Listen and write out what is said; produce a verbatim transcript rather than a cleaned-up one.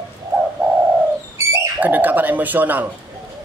Kedekatan emosional.